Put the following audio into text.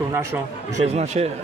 Naszą żywność. To znaczy,